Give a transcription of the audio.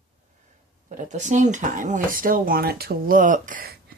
But at the same time, we still want it to look